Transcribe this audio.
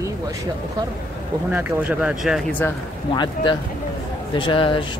وأشياء أخرى. وهناك وجبات جاهزة معدة، دجاج.